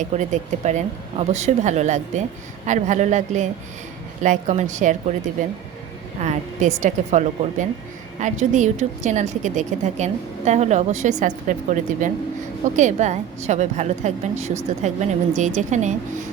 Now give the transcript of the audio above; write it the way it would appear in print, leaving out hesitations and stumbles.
করে দেখতে পারেন, অবশ্যই ভালো লাগবে। আর ভালো লাগলে like, comment, share করে দিবেন আর পেজটাকে ফলো করবেন। আর যদি ইউটিউব চ্যানেল থেকে দেখে থাকেন তাহলে অবশ্যই সাবস্ক্রাইব করে দিবেন। ওকে, বাই। সবাই ভালো থাকবেন, সুস্থ থাকবেন এবং যেই যেখানে।